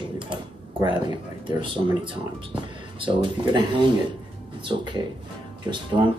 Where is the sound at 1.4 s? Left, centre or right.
Right.